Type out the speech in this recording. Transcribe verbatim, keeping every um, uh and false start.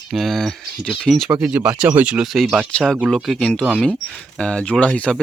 যে ফিঞ্চ পাখির যে বাচ্চা হয়েছিল সেই বাচ্চাগুলোকে কিন্তু আমি জোড়া হিসাবে।